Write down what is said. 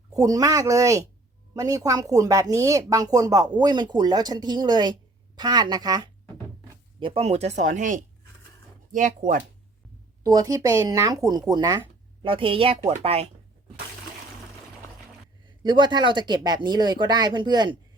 ขุ่นมากเลย มันมีความขุ่นแบบนี้ บางคนบอกอุ้ยมันขุ่นแล้วฉันทิ้งเลยพลาดนะคะ เดี๋ยวป้าหมูจะสอนให้ แยกขวด ตัวที่เป็นน้ำขุ่นๆนะ เราเทแยกขวดไป หรือว่าถ้าเราจะเก็บแบบนี้เลยก็ได้เพื่อนๆ